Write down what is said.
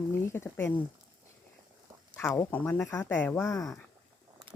นี้ก็จะเป็น เถาของมันนะคะ แต่ว่า